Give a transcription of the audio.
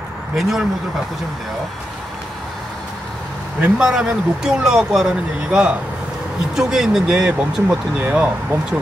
매뉴얼 모드로 바꾸시면 돼요. 웬만하면 높게 올라가고 하라는 얘기가 이쪽에 있는 게 멈춤 버튼이에요. 멈춤.